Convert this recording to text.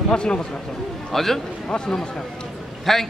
हस् नमस्कार सर। हजुर, हस् नमस्कार। Thank.